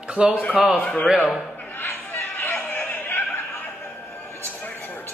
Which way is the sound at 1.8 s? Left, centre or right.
Left.